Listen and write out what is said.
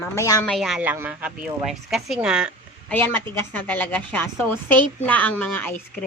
Mamaya-maya lang mga ka-viewers. Kasi nga, ayan, matigas na talaga siya. So, safe na ang mga ice cream.